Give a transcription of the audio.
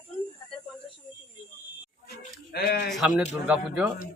সামনে দুর্গাপুজো।